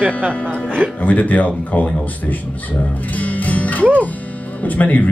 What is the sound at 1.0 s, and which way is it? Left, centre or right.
Speech, left.